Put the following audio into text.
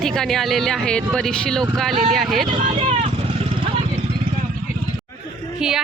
ठिकाणी आलेले आहेत, बरीचशी लोक आलेली आहेत. ही.